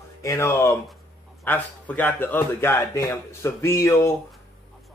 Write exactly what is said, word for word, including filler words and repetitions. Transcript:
and um, I forgot the other goddamn Seville.